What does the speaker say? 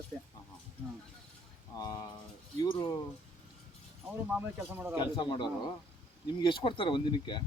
ಇವರು ಅವರು ಮಾಮೂಲಿ ಕೆಲಸ ಮಾಡೋರು. ಕೆಲಸ ಮಾಡೋರು. ನಿಮ್ಗೆ ಎಷ್ಟು ಕೊಡ್ತಾರೆ ಒಂದಿನಕ್ಕೆ?